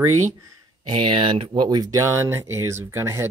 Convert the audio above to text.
And what we've done is we've gone ahead